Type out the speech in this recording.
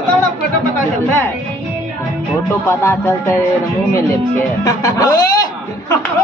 Photo पता चलता है। फोटो पता चलता है मुंह में लेप के।